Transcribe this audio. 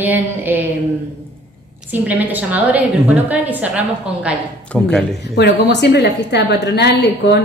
Simplemente Llamadores, el grupo local, y cerramos con Cali. Con Cali. Bueno, como siempre, la fiesta patronal con